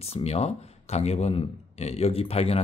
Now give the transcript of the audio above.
강엽은 여기 발견한.